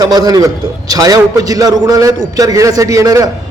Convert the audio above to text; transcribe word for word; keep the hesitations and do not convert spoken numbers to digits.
समाधान व्यक्त. छाया उपजिल्हा रुग्णालयात उपचार घेण्यासाठी येणाऱ्या.